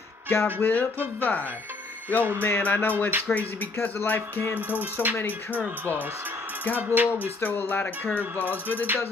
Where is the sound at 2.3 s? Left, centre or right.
Left.